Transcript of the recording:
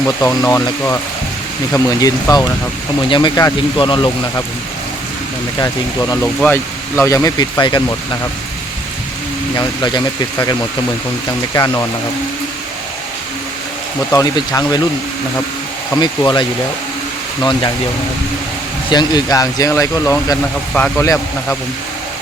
บัวตองนอนแล้วก็ มีขมือนยืนเฝ้านะครับขมือนยังไม่กล้าทิ้งตัวนอนลงนะครับผม ยังไม่กล้าทิ้งตัวนอนลงเพราะว่าเรายังไม่ปิดไฟกันหมดนะครับ เรายังไม่ปิดไฟกันหมดขมือนคงยังไม่กล้านอนนะครับ บัวตองนี้เป็นช้างวัยรุ่นนะครับเขาไม่กลัวอะไรอยู่แล้ว นอนอย่างเดียวนะครับ เสียงอึกอ่างเสียงอะไรก็ร้องกันนะครับ ฟ้าก็แลบนะครับผม